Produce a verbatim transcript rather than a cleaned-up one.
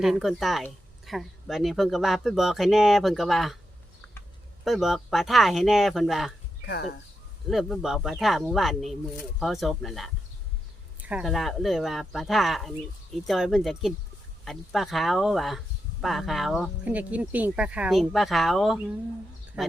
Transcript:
เห็นคนตาย ค่ะ บัดนี้เพิ่นก็ว่าไปบอกให้แน่เพิ่นก็ว่า ไปบอกป้าท่าให้แน่เพิ่นว่า ค่ะ เริ่มไปบอกป้าท่าเมื่อวานนี่มือเผาศพนั่นล่ะ ค่ะ ก็ละเลยว่าป้าท่าอันอีจอยมันจะกิน อันปลาขาวว่ะปลาขาว เพิ่นอยากกินปิ้งปลาขาว ปิ้งปลาขาว อืมค่ะ